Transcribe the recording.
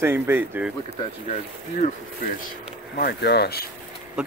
Same bait, dude. Look at that, you guys. Beautiful fish. My gosh. Look.